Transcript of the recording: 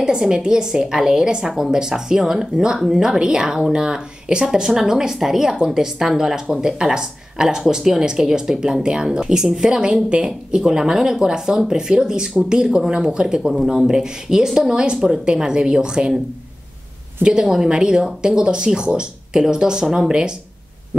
Se metiese a leer esa conversación, no habría una... Esa persona no me estaría contestando a las cuestiones que yo estoy planteando. Y sinceramente, y con la mano en el corazón, prefiero discutir con una mujer que con un hombre. Y esto no es por temas de biogen. Yo tengo a mi marido, tengo dos hijos, que los dos son hombres,